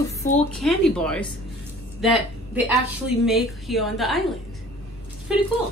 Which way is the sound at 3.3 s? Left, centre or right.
Centre.